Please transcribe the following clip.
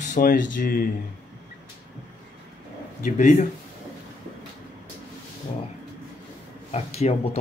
Opções de brilho. Ó, aqui é o botão.